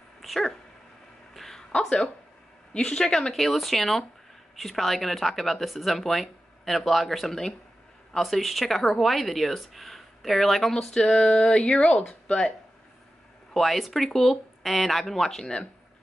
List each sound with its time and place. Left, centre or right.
0.2 s dog: centre
1.3 s a sound: centre
1.8 s speech: centre
10.7 s speech: centre
13.5 s speech: centre